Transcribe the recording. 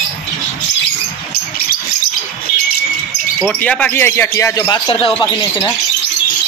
वो टिया पाखी है क्या? टिया जो बात करता है वो पाखी नहीं है ना?